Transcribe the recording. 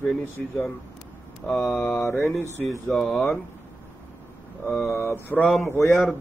Rainy season, from where.